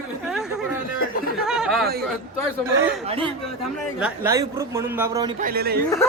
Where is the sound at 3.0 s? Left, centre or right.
Centre.